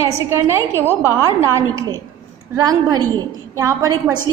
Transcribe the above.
ऐसे करना है कि वो बाहर ना निकले। रंग भरिए। यहाँ पर एक मछली।